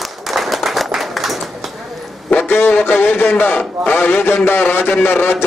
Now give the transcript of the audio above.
ఒకే ఒక ఏజెండా, ఆ ఏజెండా రాజన్న రాజ్యం.